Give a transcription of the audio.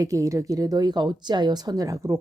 이르기를 너희가 어찌하여 선을 악으로